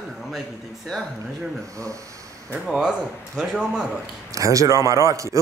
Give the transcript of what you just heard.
Não, mas tem que ser a Ranger, meu. Nervosa. Ranger ou Amarok? Ranger ou Amarok? Eu